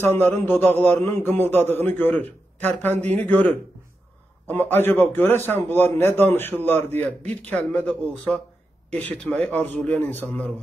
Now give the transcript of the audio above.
İnsanların dodaqlarının qımıldadığını görür, tərpəndiyini görür. Amma acaba görəsən bunlar nə danışırlar deyə bir kəlmə də olsa eşitməyi arzulayan insanlar var.